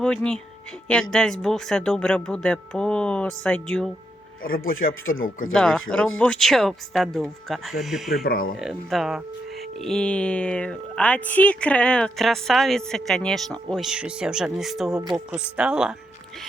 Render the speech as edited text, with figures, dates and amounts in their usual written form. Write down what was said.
Сьогодні, як дасть Бог, все добре буде, посадю. Робоча обстановка Да, залишилась. робоча обстановка. Це не прибрала. Да. А ці красавиці, звісно, ой, щось я вже не з того боку стала.